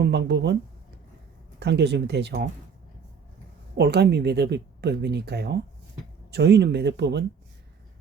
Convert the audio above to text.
방법은 당겨주면 되죠. 올가미 매듭법이니까요. 조이는 매듭법은.